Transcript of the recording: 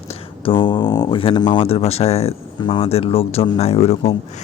তো ওইখানে মামাদের বাসায় মামাদের লোকজন নাই ওইরকম।